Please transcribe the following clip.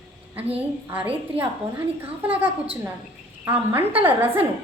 అని ఆ రేత్రి ఆ పొలాన్ని కాపలాగా కూర్చున్నాడు. ఆ మంటల రజను.